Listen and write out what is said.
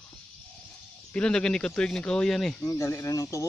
Pila na gani katuig ning kahoyan eh? Dali ra ng tubo.